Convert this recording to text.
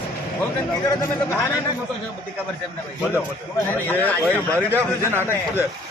બહુ ગંદકી કરો તમે લોકો. હા, ના, ના, બધી ખબર છે અમને ભાઈ. ભલે ભલે. ભાઈ, ભરી દે, નાટક છોડ દે.